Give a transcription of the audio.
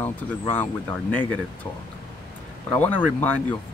To the ground with our negative talk. But I want to remind you of